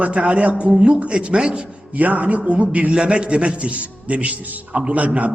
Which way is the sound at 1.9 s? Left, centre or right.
Right.